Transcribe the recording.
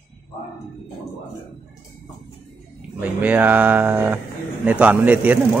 Mình với Lê Toàn với Lê Tiến là mỗi.